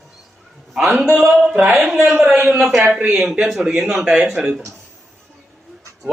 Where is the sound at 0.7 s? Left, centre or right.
Centre.